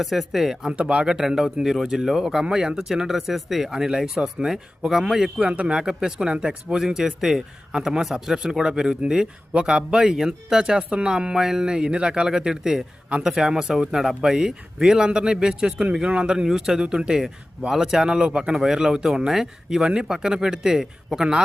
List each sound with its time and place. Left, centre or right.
0.0 s speech: centre
0.7 s speech: right
5.4 s speech: right
10.8 s speech: right